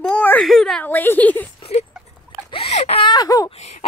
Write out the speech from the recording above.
Board at least. Ow!